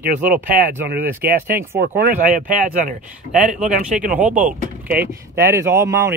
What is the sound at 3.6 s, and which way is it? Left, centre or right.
Speech, centre.